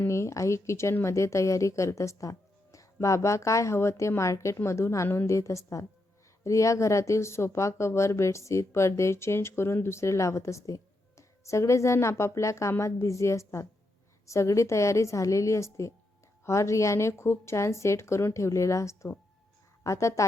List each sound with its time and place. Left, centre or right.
0.1 s speech: left